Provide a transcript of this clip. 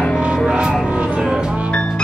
Crowd was there.